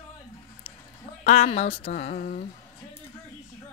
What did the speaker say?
Almost done.